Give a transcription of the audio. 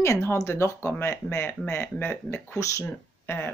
hadde noe med hvordan.